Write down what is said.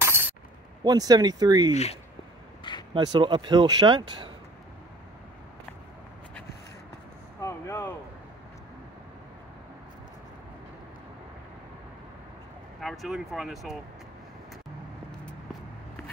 173. Nice little uphill shot. Oh no. Not what you're looking for on this hole.